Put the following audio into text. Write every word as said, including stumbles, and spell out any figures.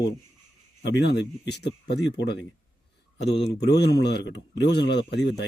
வரும் அப்படின்னா அந்த விஷயத்தை பதிவு போடாதீங்க. அது உங்களுக்கு பிரயோஜனம் உள்ளதாக இருக்கட்டும். பிரயோஜனம் இல்லாத பதிவை.